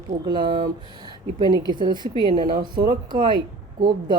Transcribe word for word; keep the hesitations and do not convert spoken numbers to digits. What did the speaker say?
போகலாம். இப்போ இன்றைக்கி ரெசிபி என்னென்னா சுரக்காய் கோப்தா.